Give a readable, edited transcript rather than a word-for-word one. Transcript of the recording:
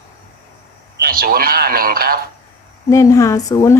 50 51 ครับ เน้น50